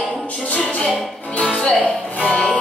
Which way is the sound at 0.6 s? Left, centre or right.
Left.